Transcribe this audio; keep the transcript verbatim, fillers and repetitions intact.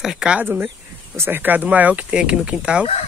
Cercado, né? O cercado maior que tem aqui no quintal.